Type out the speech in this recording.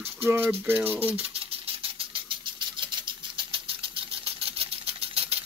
Subscribe valve.